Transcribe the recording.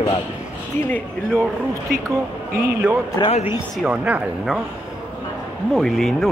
Tiene lo rústico y lo tradicional, ¿no? Muy lindo.